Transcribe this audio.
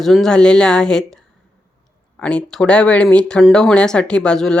भाजून झालेल्या आहेत आणि थोड्या वेळ मी थंड होण्यासाठी बाजूला.